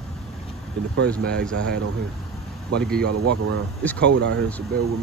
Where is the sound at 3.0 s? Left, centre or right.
Right.